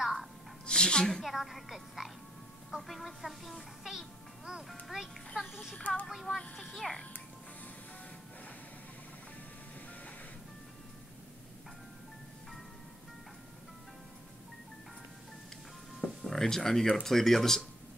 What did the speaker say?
Try to get on her good side. Open with something safe, like something she probably wants to hear. All right, John, you got to play the other side.